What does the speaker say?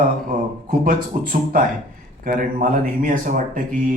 खूपच उत्सुकता आहे, कारण मला नेहमी असं वाटतं की.